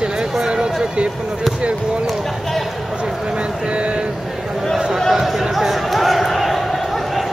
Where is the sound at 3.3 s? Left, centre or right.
Right.